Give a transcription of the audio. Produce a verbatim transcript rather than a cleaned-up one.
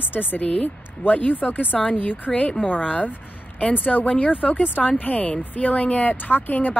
Neuroplasticity, what you focus on, you create more of. And so when you're focused on pain, feeling it, talking about